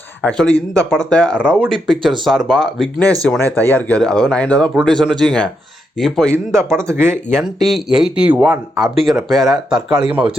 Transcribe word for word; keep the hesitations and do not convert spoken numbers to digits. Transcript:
Actually இந்த படத்தை rowdy pictures சார்பாக விக்னேஷ் சிவனே தயாரிக்காரு. அதாவது நயன்தாரா தான் ப்ரொடியூசர்னு வச்சுக்கோங்க. இப்போ இந்த படத்துக்கு என்டி எயிட்டி ஒன் அப்படிங்கிற பேரை தற்காலிகமாக வச்சு.